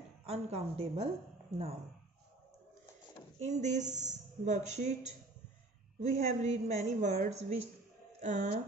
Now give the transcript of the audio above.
uncountable noun. In this worksheet, we have read many words which